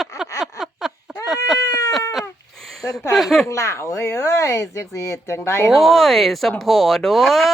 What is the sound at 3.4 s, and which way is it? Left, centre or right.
Speech, left.